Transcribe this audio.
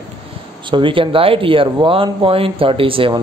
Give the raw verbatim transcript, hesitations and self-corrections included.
So we can write here one point three seven.